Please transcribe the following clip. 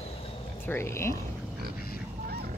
3.